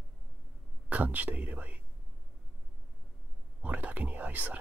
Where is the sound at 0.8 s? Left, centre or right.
Right.